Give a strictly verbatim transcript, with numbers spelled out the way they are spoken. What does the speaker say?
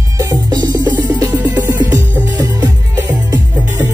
(no speech)